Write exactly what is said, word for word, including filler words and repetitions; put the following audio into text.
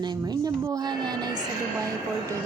Myrna Buhay Nanay sa Dubai for today.